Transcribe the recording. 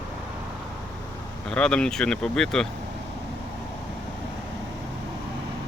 Градом нічого не побито.